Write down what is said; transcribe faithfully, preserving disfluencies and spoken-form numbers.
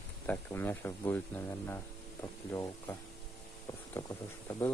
Так, у меня сейчас будет, наверное, поклевка. Просто только что что-то было.